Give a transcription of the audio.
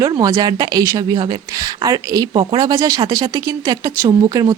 মজা আড্ডা এইসবই হবে। আর এই পকোড়া ভাজার সাথে সাথে কিন্তু একটা চুম্বকের মতো।